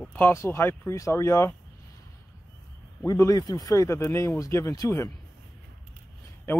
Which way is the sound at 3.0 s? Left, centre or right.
Left.